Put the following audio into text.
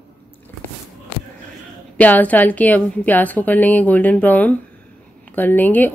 प्याज डाल के अब प्याज को कर लेंगे गोल्डन ब्राउन कर लेंगे।